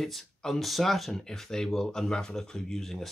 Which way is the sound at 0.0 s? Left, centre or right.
Centre.